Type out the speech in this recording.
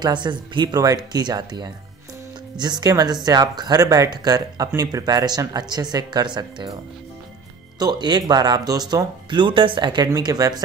Classes भी provide की जाती हैं, जिसके मदद से आप घर बैठकर अपनी प्रिपरेशन अच्छे से कर सकते हो। तो एक बार आप दोस्तों प्लूटस एकेडमी के वेबसाइट।